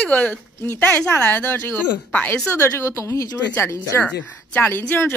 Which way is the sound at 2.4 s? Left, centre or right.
Left.